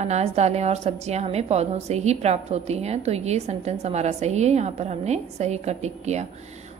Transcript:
अनाज, दालें और सब्जियां हमें पौधों से ही प्राप्त होती हैं। तो ये सेंटेंस हमारा सही है, यहाँ पर हमने सही का टिक किया।